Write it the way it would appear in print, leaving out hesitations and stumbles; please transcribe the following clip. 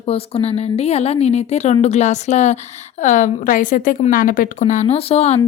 పోసుకున్నానండి. అలా నేనైతే 2 గ్లాసుల రైస్ అయితే నానబెట్టుకున్నాను. సో,